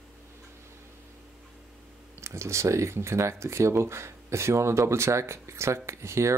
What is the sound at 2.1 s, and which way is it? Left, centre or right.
Speech, right.